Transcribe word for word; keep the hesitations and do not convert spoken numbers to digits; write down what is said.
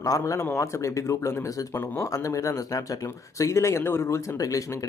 நார்மலாக நம்ம வாட்ஸ்அப்பில் எப்படி குரூப்பில் வந்து மெசேஜ் பண்ணுவோமோ அந்த மாதிரி தான் அந்த ஸ்னாப்சாட்லையும். ஸோ இதில் எந்த ஒரு ரூல்ஸ் அண்ட் ரெகுலேஷனும் கிடையாது.